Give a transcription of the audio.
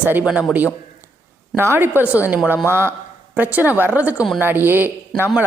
சரி பண்ண முடியும். நாடி பரிசோதனை மூலமாக பிரச்சனை வர்றதுக்கு முன்னாடியே நம்மளால்.